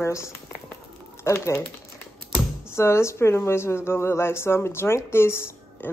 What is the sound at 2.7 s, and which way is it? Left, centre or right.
Speech, left.